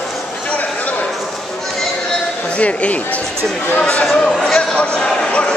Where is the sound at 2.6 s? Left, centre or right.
Left.